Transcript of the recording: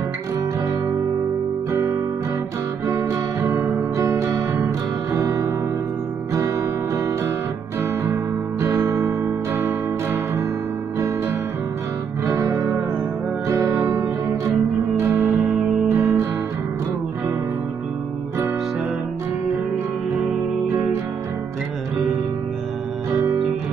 Malam ini ku duduk sendiri, teringat.